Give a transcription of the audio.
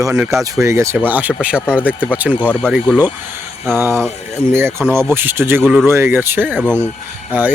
ধরনের কাজ হয়ে গেছে এবং আশেপাশে আপনারা দেখতে পাচ্ছেন ঘর বাড়িগুলো এখনও অবশিষ্ট যেগুলো রয়ে গেছে এবং।